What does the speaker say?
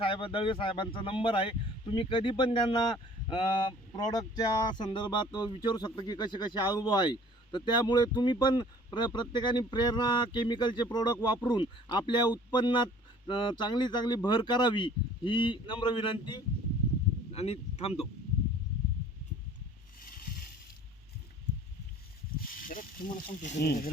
दळवे साहेबांचा नंबर आहे. तुम्ही कधी पण त्यांना प्रॉडक्टच्या संदर्भात विचारू शकता की कसे कसे अनुभव आहे. तर त्यामुळे तुम्ही पण प्रत्येकाने प्रेरणा केमिकलचे प्रोडक्ट वापरून आपल्या उत्पन्नात चांगली चांगली भर करावी ही नम्र विनंती आणि थांबतो. तुम्हाला सांगतो.